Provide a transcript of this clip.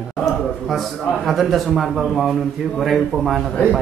हस्, आदरणीय दर्शक महानुभावहरू, उहाँ हुनुहुन्थ्यो घोराही उपमहानगरपालिका।